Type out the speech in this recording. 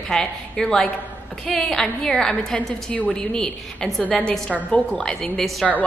Pet, you're like, okay, I'm here, I'm attentive to you, what do you need? And so then they start vocalizing, they start